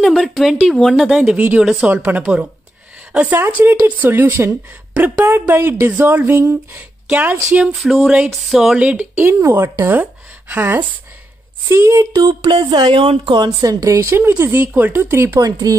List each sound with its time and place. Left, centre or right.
0.0 s speech: centre
1.9 s speech: right
3.3 s speech: right
7.1 s speech: right
7.7 s speech: centre
8.7 s speech: centre
9.2 s speech: right
10.5 s speech: right
12.1 s speech: right
14.4 s speech: right